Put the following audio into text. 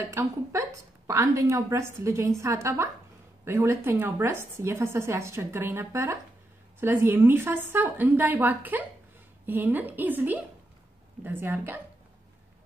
ተጠቀምኩበት። በአንደኛው breast ልጄን ሳጠባ የሁለተኛው breast እየፈሰሰ ያስቸግረኝ ነበረ። ስለዚህ የሚፈሰው እንዳይባክን ይሄንን easily እንደዚህ አድርገን።